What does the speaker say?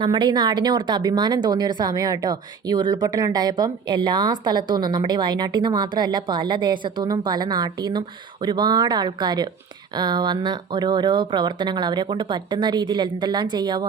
നമ്മുടെ ഈ നാടിനെ ഓർത്ത് അഭിമാനം തോന്നിയൊരു സമയം കേട്ടോ ഈ ഉരുൾപൊട്ടലുണ്ടായപ്പം. എല്ലാ സ്ഥലത്തു നിന്നും, നമ്മുടെ ഈ വയനാട്ടിൽ നിന്ന് മാത്രമല്ല, പല ദേശത്തു നിന്നും പല നാട്ടിൽ നിന്നും ഒരുപാട് ആൾക്കാർ വന്ന് ഓരോരോ പ്രവർത്തനങ്ങൾ അവരെ കൊണ്ട് പറ്റുന്ന രീതിയിൽ എന്തെല്ലാം ചെയ്യാവോ.